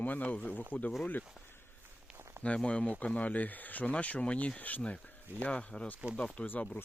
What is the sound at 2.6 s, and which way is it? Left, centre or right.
Speech, left.